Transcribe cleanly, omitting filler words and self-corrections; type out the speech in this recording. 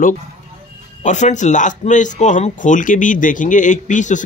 लोग। और friends last में इसको हम खोल के भी देखेंगे एक पीस।